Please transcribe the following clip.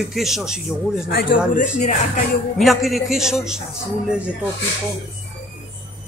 Quesos y yogures naturales. Mira, acá yogur. Mira qué de quesos azules de todo tipo.